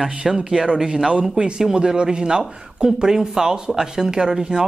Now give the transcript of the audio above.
Achando que era original, eu não conhecia o modelo original, comprei um falso achando que era original.